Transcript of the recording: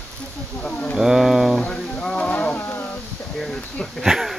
Oh.